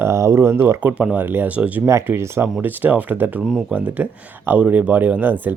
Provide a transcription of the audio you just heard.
அவர் வந்து work out பண்ணுவார் இல்லையா? ஸோ ஜிம் ஆக்டிவிட்டீஸ்லாம் முடிச்சுட்டு ஆஃப்டர் that ரூமுக்கு வந்துட்டு அவருடைய பாடியை வந்து அந்த செல்ஃப்.